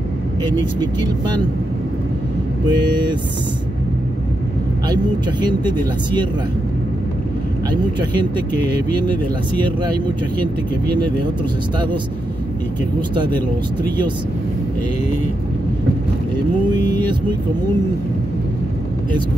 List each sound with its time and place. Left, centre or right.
0.4 s speech: centre
2.7 s speech: centre
4.8 s speech: centre
8.9 s speech: centre
16.6 s speech: centre